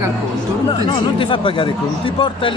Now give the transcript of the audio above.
Il conto, No, non ti fa pagare il conto, ti porta lì.